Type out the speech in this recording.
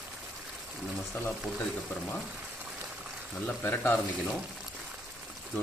இந்த மசாலா போட்டதுக்கப்புறமா நல்லா பெரட்ட ஆரம்பிக்கணும்.